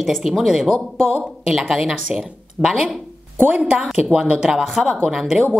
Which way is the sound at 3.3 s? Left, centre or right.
Right.